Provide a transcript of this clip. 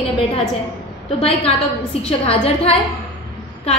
બેઠા છે. તો ભાઈ, કાં તો શિક્ષક હાજર થાય, કાં